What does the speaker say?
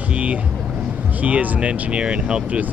He is an engineer and helped with